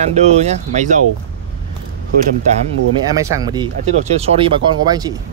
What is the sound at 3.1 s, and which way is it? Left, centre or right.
Speech, centre.